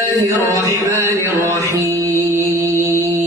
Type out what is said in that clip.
الرحمن الرحيم.